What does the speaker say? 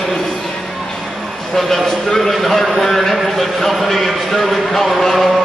From the Sterling Hardware and Implement Company in Sterling, Colorado.